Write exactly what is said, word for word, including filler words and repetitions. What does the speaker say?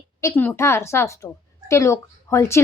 एक मोठा आरसा असतो. ते लोक हॉलची.